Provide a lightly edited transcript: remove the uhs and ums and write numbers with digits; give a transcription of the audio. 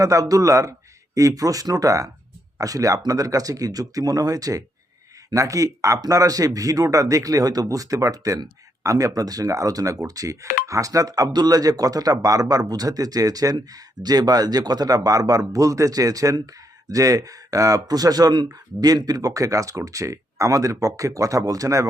আবদুল্লাহর এই প্রশ্নটা আসলে আপনাদের কাছে কি যুক্তি মনে হয়েছে, নাকি আপনারা সেই ভিডিওটা দেখলে হয়তো বুঝতে পারতেন আমি আপনাদের সঙ্গে আলোচনা করছি। হাসনাত আবদুল্লাহ যে কথাটা বারবার বুঝাতে চেয়েছেন, যে কথাটা বারবার বলতে চেয়েছেন যে প্রশাসন বিএনপির পক্ষে কাজ করছে, আমাদের পক্ষে কথা বলছে না এবং